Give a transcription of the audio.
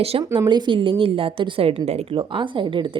ശേഷം നമ്മൾ ഈ ഫില്ലിങ് ഇല്ലാത്തൊരു സൈഡ് ഉണ്ടായിരിക്കുമല്ലോ, ആ സൈഡ് എടുത്തിട്ട്.